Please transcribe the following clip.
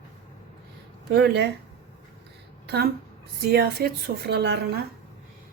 Böyle tam ziyafet sofralarına.